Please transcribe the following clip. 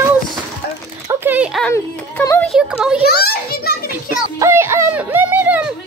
Okay, come over here, come over here. No, she's not gonna kill. Alright, Mermaid,